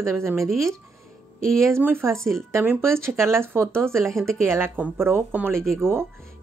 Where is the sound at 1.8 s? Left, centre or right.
Right.